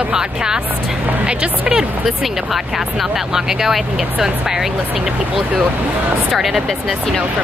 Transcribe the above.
A podcast. I just started listening to podcasts not that long ago. I think it's so inspiring listening to people who started a business, you know, from